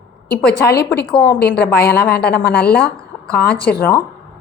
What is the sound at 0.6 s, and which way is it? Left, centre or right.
A woman's voice, left.